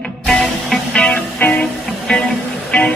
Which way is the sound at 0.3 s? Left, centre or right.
Centre.